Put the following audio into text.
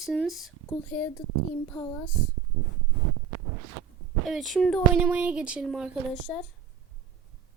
Cool Headed Impalas. Evet, şimdi oynamaya geçelim arkadaşlar.